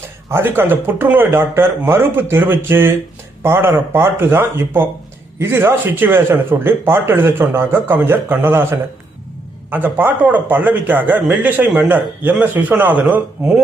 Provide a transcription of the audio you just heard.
அதுக்கு அந்த புற்றுநோய் டாக்டர் மறுப்பு தெரிவித்து பாடுற பாட்டு தான் இப்போ. இதுதான் சுச்சுவேஷனை சொல்லி பாட்டு எழுத சொன்னாங்க கவிஞர் கண்ணதாசனை. அந்த பாட்டோட பல்லவிக்காக மெல்லிசை மன்னர் MS விஸ்வநாதனும் மு.